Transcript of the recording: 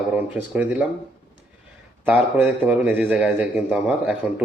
আবার on press করে দিলাম। তারপরে দেখতে পারবেন এই যে জায়গায় কিন্তু আমার এখন।